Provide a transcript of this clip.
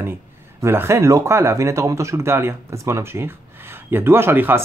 ולכן לא קל להבין את תרעומתו של גדליה. אז בואו נמשיך. ידוע שהליכה.